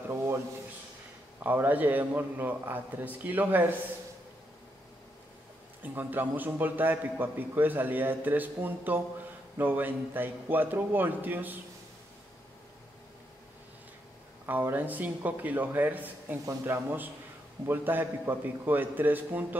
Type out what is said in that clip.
Voltios. Ahora llevémoslo a 3 kHz. Encontramos un voltaje pico a pico de salida de 3.94 voltios. Ahora en 5 kHz encontramos un voltaje pico a pico de 3.